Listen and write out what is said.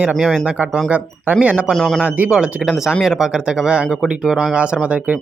ரம்யாவையும் தான் காட்டுவாங்க. ரம்யா என்ன பண்ணுவாங்கன்னா, தீபா அழைச்சிக்கிட்டு அந்த சாமியாரை பார்க்கறதுக்காக அங்கே கூட்டிகிட்டு வருவாங்க ஆசிரமத்துக்கு.